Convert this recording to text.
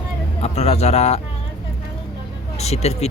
আপনারা যারা শীতের।